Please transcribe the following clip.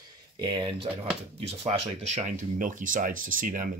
And I don't have to use a flashlight to shine through milky sides to see them.